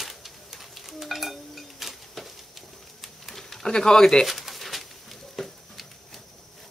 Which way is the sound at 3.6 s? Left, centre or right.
Left.